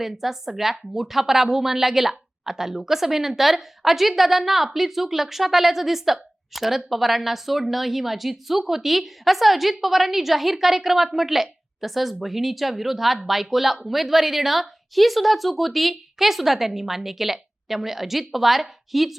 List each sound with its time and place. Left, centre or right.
0.0 s a woman's voice: centre